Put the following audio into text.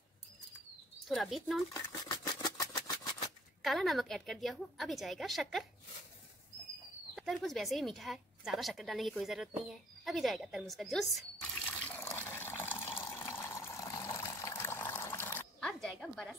थोड़ा बीट नून, काला नमक ऐड कर दिया हूँ। अभी जाएगा शक्कर। तरबूज वैसे ही मीठा है, ज़्यादा शक्कर डालने की कोई ज़रूरत नहीं है। अभी जाएगा तरबूज का जूस। अब जाएगा बड़ा।